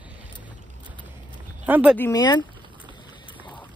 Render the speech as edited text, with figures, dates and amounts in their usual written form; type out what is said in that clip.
Hi, buddy man.